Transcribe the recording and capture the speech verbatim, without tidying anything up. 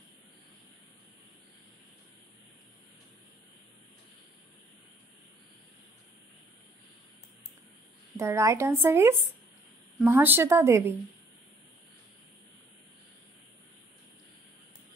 The right answer is Mahasweta Devi.